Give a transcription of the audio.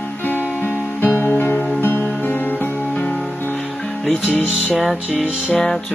你一声一声。